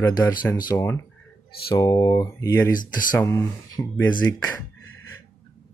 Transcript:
Brothers and so on. So here is some basic.